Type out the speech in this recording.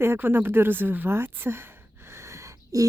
Як вона буде розвиватися. І